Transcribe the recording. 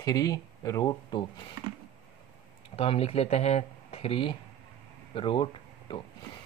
3√2। तो हम लिख लेते हैं 3√2।